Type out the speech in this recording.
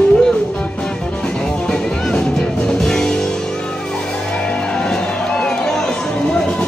Thank y'all so much.